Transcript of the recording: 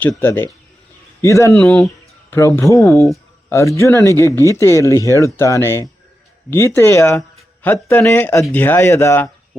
ಹೆಚ್ಚುತ್ತದೆ. ಇದನ್ನು ಪ್ರಭುವು ಅರ್ಜುನನಿಗೆ ಗೀತೆಯಲ್ಲಿ ಹೇಳುತ್ತಾನೆ. ಗೀತೆಯ 10ನೇ ಅಧ್ಯಾಯದ.